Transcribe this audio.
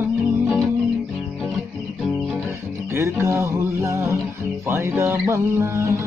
गिरका हुल्ला फायदा मल्ला।